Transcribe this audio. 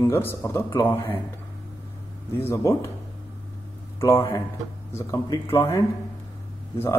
Fingers or the claw hand. This is about claw hand. This is a complete claw hand. This is